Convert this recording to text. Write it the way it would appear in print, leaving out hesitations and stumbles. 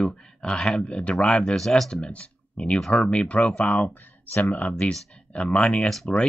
have derived those estimates. And you've heard me profile some of these mining exploration.